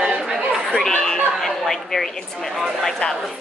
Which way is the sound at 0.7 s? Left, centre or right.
Centre.